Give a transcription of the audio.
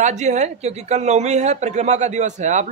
राज्य है, क्योंकि कल नवमी है, परिक्रमा का दिवस है। आप।